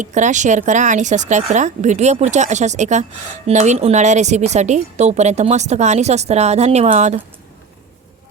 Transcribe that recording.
करा, शेअर करा आणि सबस्क्राईब करा. भेटूया पुढच्या अशाच एका नवीन उन्हाळ्या रेसिपीसाठी. तोपर्यंत मस्त खा आणि स्वस्त राहा. धन्यवाद.